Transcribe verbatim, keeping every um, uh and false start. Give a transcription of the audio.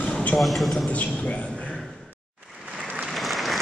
C'ho anche ottantacinque anni.